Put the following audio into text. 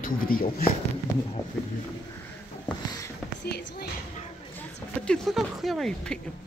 Video. See, it's only half an hour, but that's But dude, look how clear my.